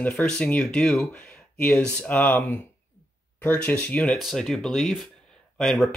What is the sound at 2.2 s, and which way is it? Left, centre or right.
Speech, left.